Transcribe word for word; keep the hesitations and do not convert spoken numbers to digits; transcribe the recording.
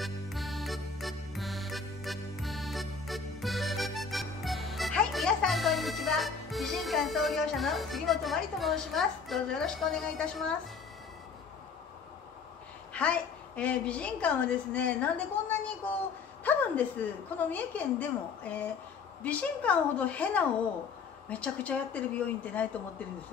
はい、皆さんこんにちは。美人館創業者の杉本真理と申します。どうぞよろしくお願いいたします。はい、えー、美人館はですね、なんでこんなにこう、多分です、この三重県でも、えー、美人館ほどヘナをめちゃくちゃやってる美容院ってないと思ってるんです。